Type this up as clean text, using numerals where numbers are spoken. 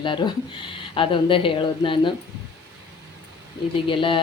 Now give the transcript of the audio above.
ಎಲ್ಲರೂ. ಅದೊಂದೇ ಹೇಳೋದು ನಾನು. ಇದೀಗೆಲ್ಲ.